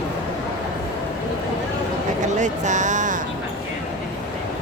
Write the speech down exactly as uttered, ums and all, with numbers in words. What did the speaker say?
ไปกันเลยจ้า